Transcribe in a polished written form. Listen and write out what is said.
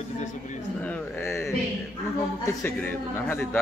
Dizer sobre isso? Não tem segredo. Na realidade,